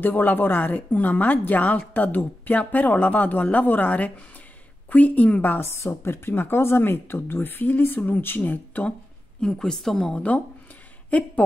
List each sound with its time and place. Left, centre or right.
0.0 s speech: left
5.6 s speech: left
8.4 s speech: left
9.4 s a woman's voice: centre
11.1 s speech: left